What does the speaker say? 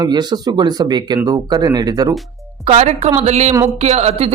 ಯಶಸ್ವಿಗೊಳಿಸಬೇಕೆಂದು ಕರೆ ನೀಡಿದರು. ಕಾರ್ಯಕ್ರಮದಲ್ಲಿ ಮುಖ್ಯ ಅತಿಥಿ.